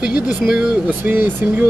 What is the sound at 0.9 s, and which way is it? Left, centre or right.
Speech, right.